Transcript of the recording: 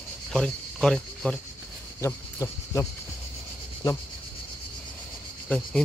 Gorin, gorin, gorin. Jump, jump, jump, jump.